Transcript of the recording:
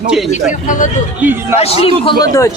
Пошли в холодочок.